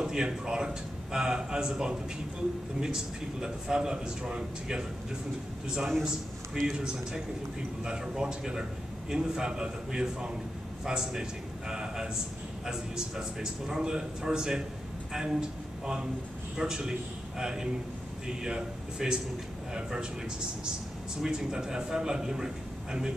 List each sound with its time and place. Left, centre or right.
0.0 s a man's voice: centre
5.8 s a man's voice: centre
6.7 s a man's voice: centre
15.8 s a man's voice: centre
21.2 s a man's voice: centre